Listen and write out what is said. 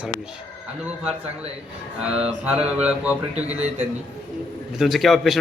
सरांविषयी? अनुभव फार चांगला आहे. फार वेळा कोऑपरेटिव्ह केले आहे त्यांनी. तुमचं केव्हा पेशंट?